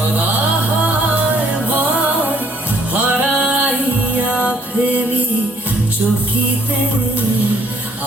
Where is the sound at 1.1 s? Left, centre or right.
Right.